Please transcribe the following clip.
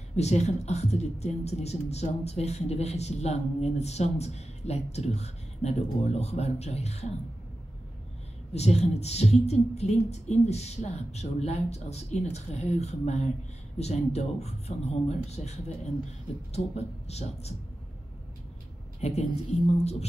We zeggen achter de tenten is een zandweg en de weg is lang en het zand leidt terug naar de oorlog. Waarom zou je gaan? We zeggen het schieten klinkt in de slaap, zo luid als in het geheugen, maar we zijn doof van honger, zeggen we, en het tobben zat. Herkent iemand op